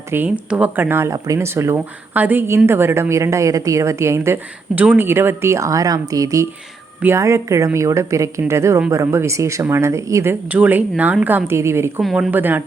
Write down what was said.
துவக்க நாள் அப்படின்னு சொல்லுவோம். அது இந்த வருடம் 2025 ஜூன் 26ஆம் தேதி வியாழக்கிழமையோடு பிறக்கின்றது. ரொம்ப ரொம்ப விசேஷமானது. இது ஜூலை 4ஆம் தேதி வரைக்கும் 9 நாட்கள்.